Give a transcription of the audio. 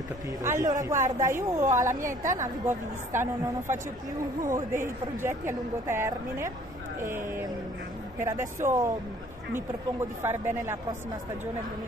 Allora, guarda, io alla mia età navigo a vista, non faccio più dei progetti a lungo termine e per adesso mi propongo di fare bene la prossima stagione.